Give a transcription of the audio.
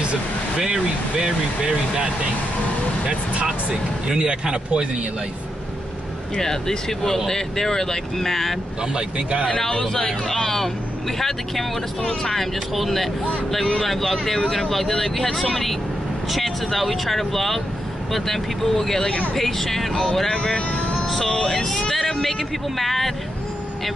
Is a very, very, very bad thing. That's toxic. You don't need that kind of poison in your life. Yeah, these people, they were like mad. So I'm like, thank God. And I was like, we had the camera with us the whole time, just holding it. Like, we were gonna vlog there, we were gonna vlog there. Like, we had so many chances that we try to vlog, but then people will get like impatient or whatever. So instead of making people mad and